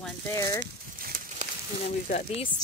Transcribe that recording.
One there. And then we've got these